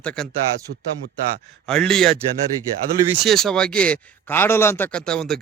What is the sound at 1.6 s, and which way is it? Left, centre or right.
Speech, centre.